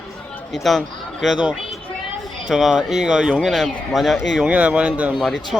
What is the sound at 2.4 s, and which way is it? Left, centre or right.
Speech, centre.